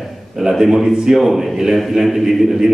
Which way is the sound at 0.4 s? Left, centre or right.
Centre.